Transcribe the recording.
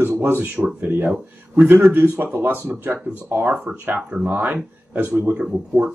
It was a short video. We've introduced what the lesson objectives are for Chapter 9 as we look at report.